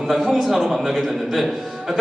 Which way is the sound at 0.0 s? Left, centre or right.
Centre.